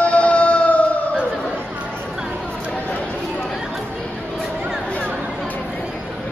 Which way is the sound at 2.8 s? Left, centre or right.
Left.